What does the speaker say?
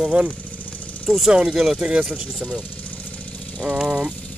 Ven. To vse oni delajo, tega jaz nič nisem imel.